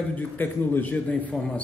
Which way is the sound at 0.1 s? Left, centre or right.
Left.